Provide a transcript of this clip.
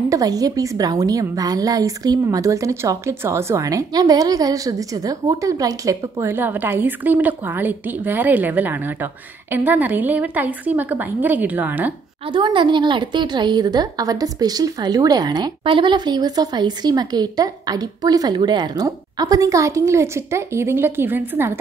രണ്ട് വലിയ piece ബ്രൗണിയും vanilla ഐസ്ക്രീമും അതുപോലെ തന്നെ ചോക്ലേറ്റ് സോസും ആണ്. ഞാൻ വേറൊരു കാര്യം ശ്രദ്ധിച്ചത്, ഹോട്ടൽ ബ്രൈറ്റിൽ എപ്പോൾ പോയാലും അവരുടെ ഐസ്ക്രീമിന്റെ ക്വാളിറ്റി വേറെ ലെവലാണ് കേട്ടോ. എന്താണെന്നറിയില്ല, ഇവിടുത്തെ ഐസ്ക്രീമൊക്കെ ഭയങ്കര കിടിലമാണ്. അതുകൊണ്ട് തന്നെ ഞങ്ങൾ അടുത്തേ ട്രൈ ചെയ്തത് അവരുടെ സ്പെഷ്യൽ ഫലൂഡയാണ്. പല പല flavours of ice cream ഒക്കെ ഇട്ട് അടിപൊളി ഫലൂഡയായിരുന്നു. അപ്പോൾ നിങ്ങൾക്ക് ആറ്റിങ്ങൽ വെച്ചിട്ട് ഏതെങ്കിലുമൊക്കെ ഇവന്റ്സ് നടത്താൻ